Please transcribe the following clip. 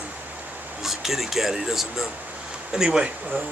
He's a kitty cat, he doesn't know. Anyway,